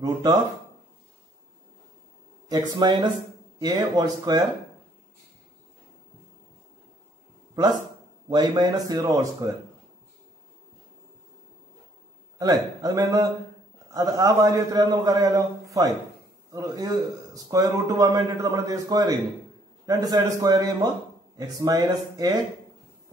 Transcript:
Root of x minus a whole square plus y minus 0 whole square, അല്ലേ? അത് മേന്ന് അത് ആ വാല്യൂ എത്രയാണെന്ന് നമുക്കറിയാലോ, 5. ഈ സ്ക്വയർ റൂട്ട് പോകാൻ വേണ്ടിയിട്ട് നമ്മൾ സ്ക്വയർ ചെയ്യുന്നു. രണ്ട് സൈഡ് സ്ക്വയർ ചെയ്യുമ്പോൾ X minus A.